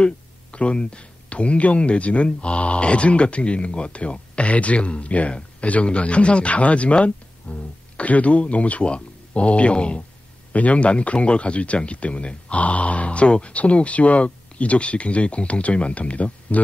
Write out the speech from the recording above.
그런 동경 내지는 애증 같은 게 있는 것 같아요. 애증. 예. 애정도 아니고. 항상 애증. 당하지만 그래도 너무 좋아. B형이. 왜냐하면 난 그런 걸 가지고 있지 않기 때문에. 그래서 손호국 씨와 이적 씨 굉장히 공통점이 많답니다.